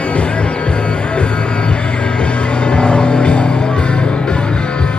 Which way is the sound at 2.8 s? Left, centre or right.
Left.